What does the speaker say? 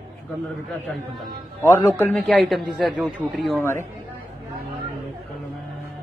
चुकंदर बिक रहा 40-45। और लोकल में क्या आइटम थी सर जो छूट रही हो हमारे? लोकल में।